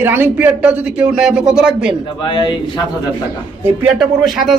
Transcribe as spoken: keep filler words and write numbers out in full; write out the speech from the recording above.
Running পেয়ারটা যদি কেউ নেয়, আপনি কত রাখবেন? এটা ভাই সাত হাজার টাকা। এই পেয়ারটা পড়বে সাত।